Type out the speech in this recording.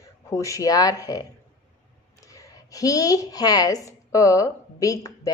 होशियार है। He has a big.